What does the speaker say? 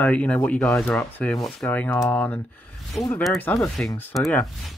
You know, what you guys are up to and what's going on and all the various other things. So yeah.